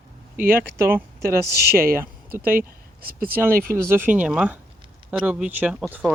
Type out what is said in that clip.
I jak to teraz sieję? Tutaj specjalnej filozofii nie ma. Robicie otwory.